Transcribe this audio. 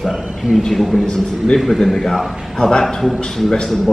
That community of organisms that live within the gut, how that talks to the rest of the body.